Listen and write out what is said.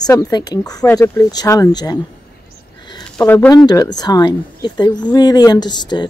Something incredibly challenging. But I wonder at the time if they really understood.